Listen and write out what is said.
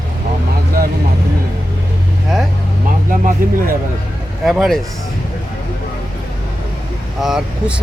মাছলা এবং মাছে মিলে। হ্যাঁ, মাছলা মাছে মিলে যাবে। অ্যাভারেজ। আর খুচরা।